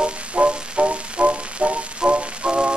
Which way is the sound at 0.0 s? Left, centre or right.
Right.